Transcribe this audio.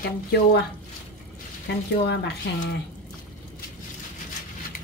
Canh chua bạc hà.